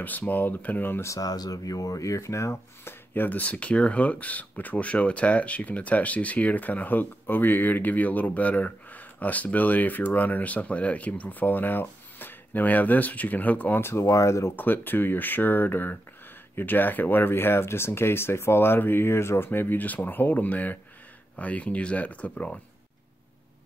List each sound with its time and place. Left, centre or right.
0.0 s speech: left
2.0 s speech: left
2.5 s speech: left
3.3 s speech: left
13.7 s speech: left
14.0 s speech: left
14.5 s speech: left